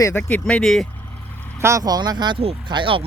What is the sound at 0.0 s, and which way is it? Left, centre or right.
Speech, left.